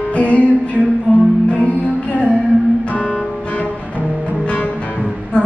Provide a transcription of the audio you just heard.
If you want me again.